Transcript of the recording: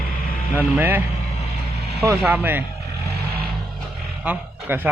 นั่นแหม โทรศัพท์แหม เอ้า กะ